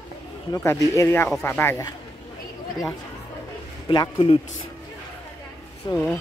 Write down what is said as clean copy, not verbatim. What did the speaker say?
Look at the area of Abaya. Black clothes. So.